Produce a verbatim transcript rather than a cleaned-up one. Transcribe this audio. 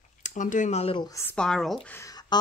I'm doing my little spiral.